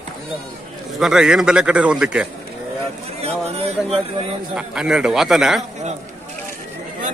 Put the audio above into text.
ಯಜಮಾನ್ರೆ, ಏನ್ ಬೆಲೆ ಕಟ್ಟಿರ ಒಂದಕ್ಕೆ? 12 ವಾತನ?